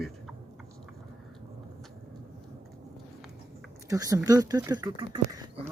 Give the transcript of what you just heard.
Dur kızım, dur dur dur. Tut tut tut.